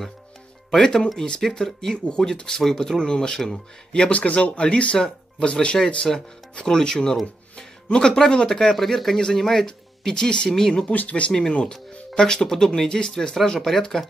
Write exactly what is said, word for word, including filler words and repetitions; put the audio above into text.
Поэтому инспектор и уходит в свою патрульную машину. Я бы сказал, Алиса возвращается в кроличью нору. Но, как правило, такая проверка не занимает пяти, семи, ну пусть восьми минут. Так что подобные действия стража порядка.